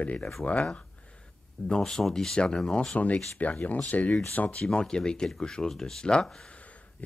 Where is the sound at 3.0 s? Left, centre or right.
Left.